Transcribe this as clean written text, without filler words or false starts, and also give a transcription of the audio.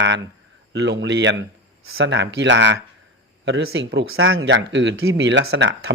โรงเรียน สนามกีฬา หรือสิ่งปลูกสร้างอย่างอื่นที่มีลักษณะท